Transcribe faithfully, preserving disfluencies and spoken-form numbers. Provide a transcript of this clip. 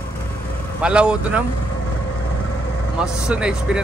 మళ్ళా పోతున్నాం. మస్తు ఉంది ఎక్స్పీరియన్స్.